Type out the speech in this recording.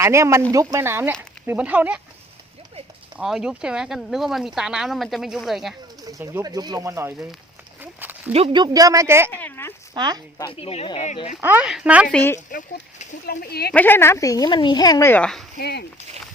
เนี่ยมันยุบไหมน้ำเนี่ยหรือมันเท่าเนี้ยอ๋อยุบใช่ไหมก็นึกว่ามันมีตาน้ำแล้วมันจะไม่ยุบเลยไง ยังยุบยุบลงมาหน่อยนึง ยุบยุบเยอะไหมเจ๊ แห้งนะ ฮะ ลูกเนี่ยเหรอเจ๊ อ๋อน้ำสี แล้วขุดลงไปอีก ไม่ใช่น้ำสีอย่างนี้มันมีแห้งด้วยเหรอ แห้ง